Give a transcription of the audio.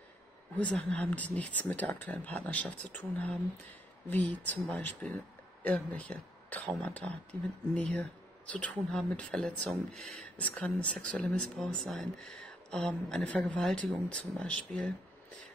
Ursachen haben, die nichts mit der aktuellen Partnerschaft zu tun haben, wie zum Beispiel irgendwelche Traumata, die mit Nähe zu tun haben, mit Verletzungen. Es kann sexueller Missbrauch sein, eine Vergewaltigung zum Beispiel.